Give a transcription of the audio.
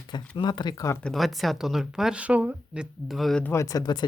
На три карти 20.01, 20.